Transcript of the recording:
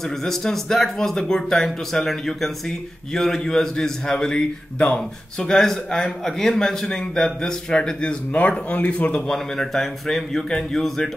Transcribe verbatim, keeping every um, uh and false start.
Resistance. That was the good time to sell, and you can see Euro U S D is heavily down. So guys, I'm again mentioning that this strategy is not only for the one minute time frame. You can use it.